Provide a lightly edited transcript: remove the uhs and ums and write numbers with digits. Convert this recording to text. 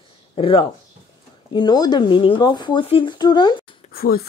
Rock. You know the meaning of fossil, students? Fossil.